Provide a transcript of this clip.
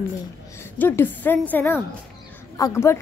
में जो डिफरेंस है ना, अकबर।